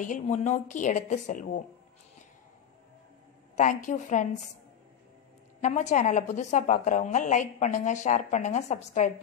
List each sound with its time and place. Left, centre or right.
0.0 s a woman's voice: left
3.5 s a woman's voice: left
5.6 s a woman's voice: left